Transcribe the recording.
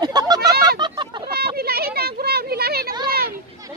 Brown! Brown! Hilahin na ang brown! Hilahin ang brown!